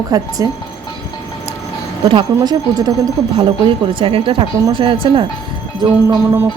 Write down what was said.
খাচ্ছে। তো ঠাকুরমশাই পুজোটা কিন্তু খুব ভালো করেই করেছে। এক একটা ঠাকুরমশাই আছে না, যে ওম নমো নমো।